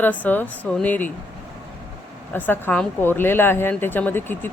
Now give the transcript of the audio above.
असं सोनेरी असा खांब कोरलेला आहे आणि त्याच्यामध्ये किती.